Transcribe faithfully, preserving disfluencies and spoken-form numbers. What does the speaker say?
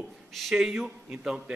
Cheio, então tem.